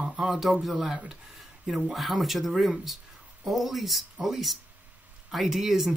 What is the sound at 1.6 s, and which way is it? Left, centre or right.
Speech, centre.